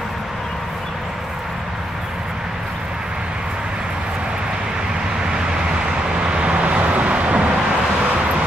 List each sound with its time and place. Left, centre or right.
6.3 s vehicle: right